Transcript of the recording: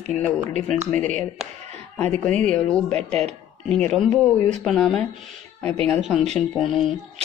ஸ்கின்ல ஒரு டிஃப்ரென்ஸுமே தெரியாது. அதுக்கு வந்து இது எவ்வளோ பெட்டர். நீங்கள் ரொம்ப யூஸ் பண்ணாமல் இப்போ எங்கேயாவது ஃபங்க்ஷன் போகணும்.